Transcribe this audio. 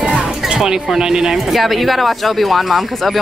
$24.99. Yeah, but you got to watch Obi-Wan, Mom, because Obi-Wan.